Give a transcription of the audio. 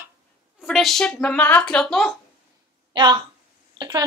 For det skjedde med meg akkurat nå. Ja. Jeg klarer.